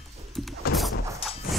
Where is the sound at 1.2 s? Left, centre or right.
Centre.